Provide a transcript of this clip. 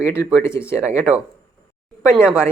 വീട്ടിൽ പോയിട്ട് ചിരിച്ചു തരാം കേട്ടോ. ഇപ്പം ഞാൻ പറയും.